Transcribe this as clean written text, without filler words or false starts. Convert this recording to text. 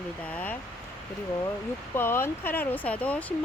그리고 6번 카라로사도 10만.